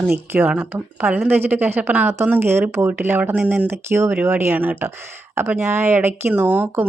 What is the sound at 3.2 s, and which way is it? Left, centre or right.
Speech, right.